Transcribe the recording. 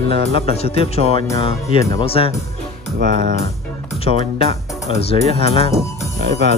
Lắp đặt trực tiếp cho anh Hiền ở Bắc Giang và cho anh Đại ở dưới Hà Nam. Đấy, và.